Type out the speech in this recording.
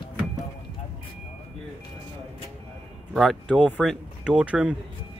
Right door front, door trim.